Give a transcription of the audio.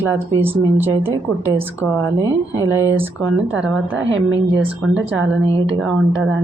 Cloth piece మించి అయితే కుట్టేసుకోవాలి. ఇలా వేసుకొని తర్వాత హెమ్మింగ్ చేసుకుంటే చాలా నీట్గా ఉంటుంది.